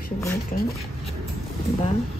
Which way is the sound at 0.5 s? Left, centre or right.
Centre.